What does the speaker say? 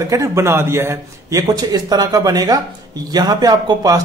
Circuit बना दिया है। ये कुछ इस तरह का बनेगा। यहाँ पे आपको पास।